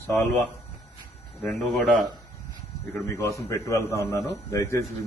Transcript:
సాల్వా రెండు కూడా ఇక్కడ మీకోసం పెట్టి వెళ్తా ఉన్నాను. దయచేసి.